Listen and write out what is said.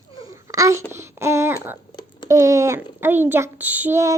Ay oyuncakçıya.